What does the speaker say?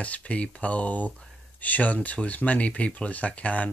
people, shown to as many people as I can.